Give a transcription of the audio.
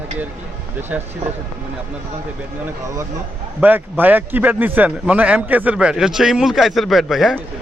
থাকি আর কি। দেশে আসছি, দেশে মানে আপনার দোকান থেকে ব্যাট নিয়ে অনেক ভালো লাগলো। ভাইয়া কি ব্যাট নিচ্ছেন? মানে এমকেএস এর ব্যাট, এটা হচ্ছে ইমরুল কায়েসের ব্যাট ভাই। হ্যাঁ।